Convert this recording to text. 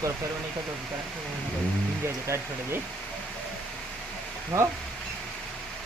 ફેરવા નહીં કરતો, કારણ કે ટાઈટ ચડે જાય. હા.